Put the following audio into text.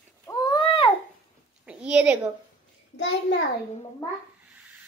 ये देखो गाइस, मैं आ रही हूँ मम्मा।